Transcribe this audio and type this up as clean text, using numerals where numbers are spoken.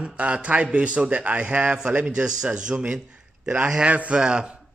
Thai basil that I have. Let me just zoom in. That I have.